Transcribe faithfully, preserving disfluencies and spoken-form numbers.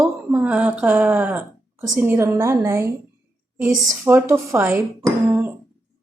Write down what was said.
Mga ka kusinirang nanay, is four to five. Kung